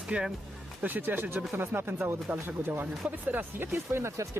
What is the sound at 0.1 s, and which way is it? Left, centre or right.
Speech, centre.